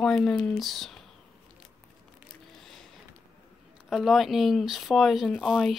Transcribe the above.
Diamonds, a lightnings, fires and ice.